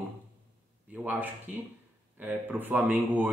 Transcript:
Eu acho que para o Flamengo.